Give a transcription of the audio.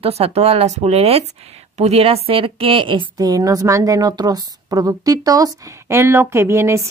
A todas las Fullerets. Pudiera ser que nos manden otros productitos en lo que viene.